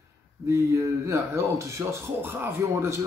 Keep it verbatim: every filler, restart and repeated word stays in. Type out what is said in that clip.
Die, uh, ja, heel enthousiast. Goh, gaaf jongen dat je